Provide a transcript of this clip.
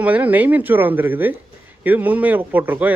பார்த்தீங்கன்னா நெய்மீன் சூறா வந்துருக்குது. இது முழுமையாக போட்டிருக்கோம்.